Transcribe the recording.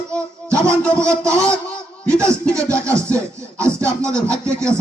Japan tobacco তামাক বিদেশ থেকে ব্যাক আসছে। আজকে আপনাদের ভাগ্যে কি আছে?